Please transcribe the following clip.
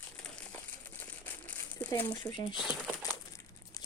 Tutaj muszę wziąć.